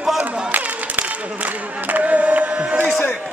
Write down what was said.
Palma. Dice.